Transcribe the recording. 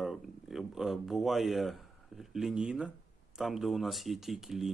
Буває лінійна, там, де у нас є тільки лінії.